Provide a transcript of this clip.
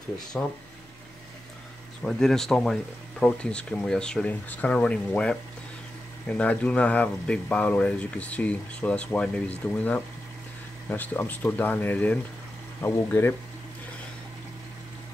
To the sump. So I did install my protein skimmer yesterday. It's kind of running wet, and I do not have a big bottle, as you can see, so that's why maybe it's doing that. I'm still dialing it in. I will get it.